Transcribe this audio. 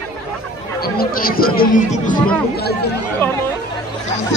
Am na cancer de l'utérus, moom.